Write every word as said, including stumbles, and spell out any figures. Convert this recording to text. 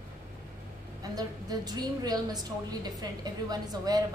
And the, the dream realm is totally different. Everyone is aware about.